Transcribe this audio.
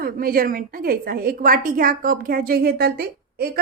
मेजरमेंटनं घ्यायचं आहे. एक वाटी घ्या, कप घ्या, जे घेताल ते. एक.